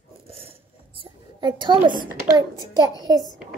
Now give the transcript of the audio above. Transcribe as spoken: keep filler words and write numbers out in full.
And Thomas went to get his.